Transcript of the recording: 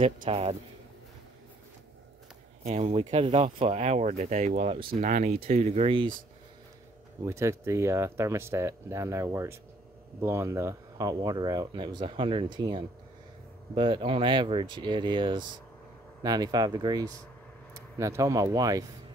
Zip tied. And we cut it off for an hour today while it was 92 degrees. We took the thermostat down there where it's blowing the hot water out, and it was 110. But on average, it is 95 degrees. And I told my wife,